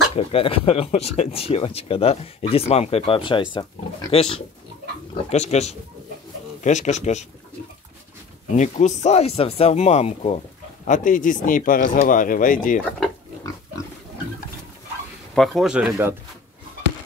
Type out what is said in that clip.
Какая хорошая девочка, да? Иди с мамкой пообщайся. Кыш. Кыш, кыш. Кыш, кыш, кыш. Не кусайся, вся в мамку. А ты иди с ней поразговаривай, иди. Похоже, ребят.